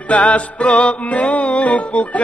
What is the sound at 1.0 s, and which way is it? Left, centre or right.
Speech, left.